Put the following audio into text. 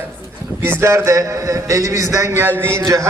Bizler de elimizden geldiğince.